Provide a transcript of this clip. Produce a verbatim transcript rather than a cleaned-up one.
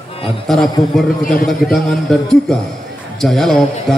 Antara Bomber Kecamatan Gedangan dan juga Jayalok.